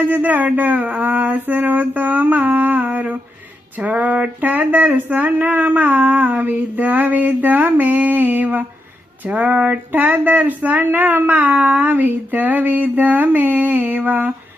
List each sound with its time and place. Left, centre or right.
0.1 s speech: right